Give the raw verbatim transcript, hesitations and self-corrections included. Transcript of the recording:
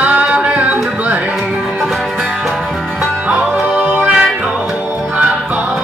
I am to blame. On and on I fall.